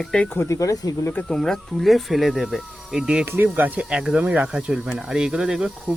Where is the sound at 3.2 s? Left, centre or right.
Right.